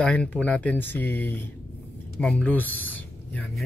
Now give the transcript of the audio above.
Bisitahin po natin si Ma'am Luz. Yan.